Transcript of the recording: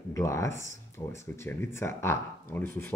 Glas, ovo je skraćenica, A. Oni su